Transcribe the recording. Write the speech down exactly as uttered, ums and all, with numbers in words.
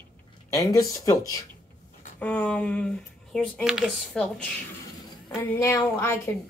Angus Filch. Um, here's Angus Filch. And now I could.